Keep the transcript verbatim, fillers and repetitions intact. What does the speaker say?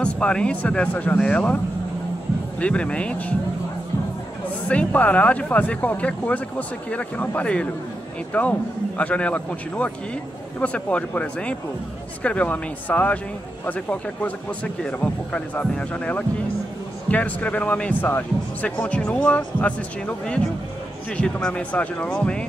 Transparência dessa janela livremente, sem parar de fazer qualquer coisa que você queira aqui no aparelho. Então, a janela continua aqui e você pode, por exemplo, escrever uma mensagem, fazer qualquer coisa que você queira. Vou focalizar bem a janela aqui. Quero escrever uma mensagem. Você continua assistindo o vídeo, digita uma mensagem normalmente.